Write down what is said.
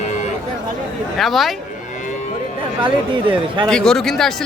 হ্যাঁ ভাই, কি গরু কিনতে আসছিলেন?